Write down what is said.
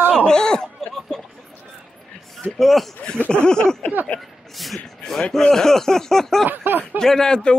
Get out the